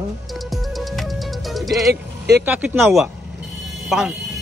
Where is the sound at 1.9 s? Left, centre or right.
Right.